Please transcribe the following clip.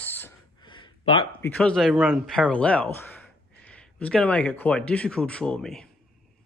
But because they run parallel, it was going to make it quite difficult for me.